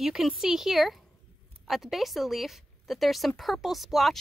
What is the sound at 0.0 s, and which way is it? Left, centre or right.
A woman's voice, centre.